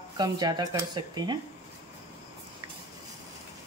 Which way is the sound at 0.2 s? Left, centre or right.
Centre.